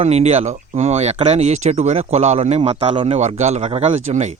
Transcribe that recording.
ఇండియాలో ఎక్కడైనా ఏ స్టేట్ పోయినా కులాలు ఉన్నాయి, మతాలు ఉన్నాయి, వర్గాలు రకరకాలు ఉన్నాయి.